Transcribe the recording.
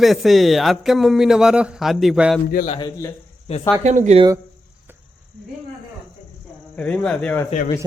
છે આજ કેમ મમ્મીનો વારો? હાર્દિકભાઈ આમ ગયેલા છે એટલે ને શાખેનું કર્યું રીમા દેવા છે.